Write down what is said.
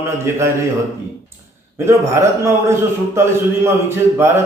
દેખાઈ રહી હતી. મિત્રો, ભારતમાં 1947 સુધીમાં વિકસિત ભારત.